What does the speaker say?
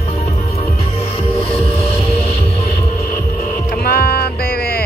Come on, baby.